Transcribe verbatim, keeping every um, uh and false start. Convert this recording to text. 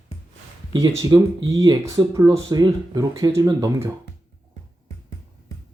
이게 지금 이 엑스 플러스 일 이렇게 해주면 넘겨.